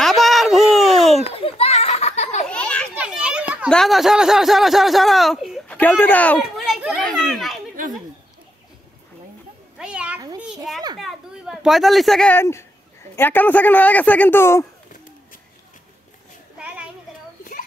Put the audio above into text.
আবার ভুল। দাদা সরো সরো সরো সরো সরো, খেলতে দাও। 45 সেকেন্ড, 51 সেকেন্ড হয়ে গেছে কিন্তু।